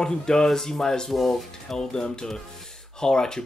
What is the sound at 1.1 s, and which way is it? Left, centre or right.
Speech, centre.